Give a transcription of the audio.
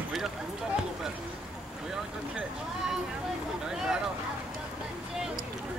Wait up, move up a little bit. Wait on a good pitch. Okay, bat up.